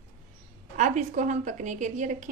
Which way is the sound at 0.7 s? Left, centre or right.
Right.